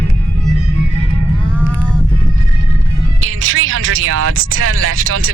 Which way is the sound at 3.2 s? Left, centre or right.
Right.